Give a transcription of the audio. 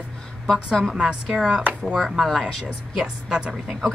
Buxom mascara for my lashes. Yes, that's everything. Okay.